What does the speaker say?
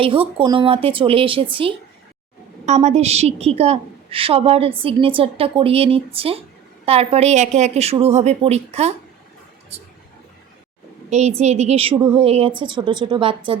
যাই হোক, কোনো মতে চলে এসেছি। আমাদের শিক্ষিকা সবার সিগনেচারটা করিয়ে নিচ্ছে, তারপরে একে একে শুরু হবে পরীক্ষা। এই যে এদিকে শুরু হয়ে গেছে ছোট ছোট বাচ্চা।